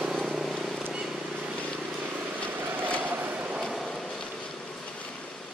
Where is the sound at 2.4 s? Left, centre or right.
Right.